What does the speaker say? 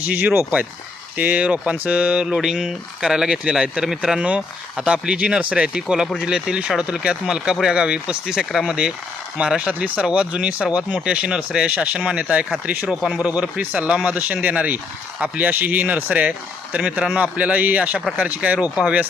जी जी रोपं आहेत ते रोपांचं लोडिंग करायला घेतलेलं आहे. तर मित्रांनो, आता आपली जी नर्सरी आहे ती कोल्हापूर जिल्ह्यातील शाडू तालुक्यात मलकापूर या गावी 35 एकरामध्ये महाराष्ट्रातली सर्वात जुनी, सर्वात मोठी अशी नर्सरी आहे. शासन मान्यता आहे. खात्रीशीर रोपांबरोबर फ्री सल्ला मार्गदर्शन देणारी आपली अशी ही नर्सरी आहे. तर मित्रांनो, आपल्याला ही अशा प्रकारची काही रोपं हवी.